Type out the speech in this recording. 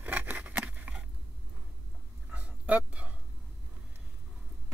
Hop.